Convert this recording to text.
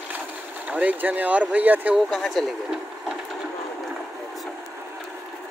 और एक जने और भैया थे, वो कहाँ चले गए? अच्छा।